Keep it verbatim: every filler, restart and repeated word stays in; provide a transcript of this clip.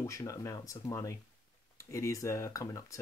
Extortionate amounts of money. It is uh, coming up to.